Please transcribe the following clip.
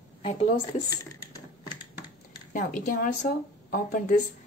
I close this. Now you can also open this.